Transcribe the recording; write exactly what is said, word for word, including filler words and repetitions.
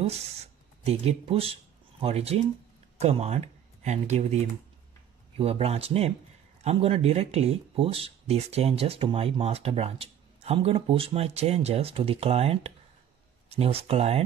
Use the git push origin command and give the your branch name. I'm gonna directly push these changes to my master branch. I'm gonna push my changes to the client news client.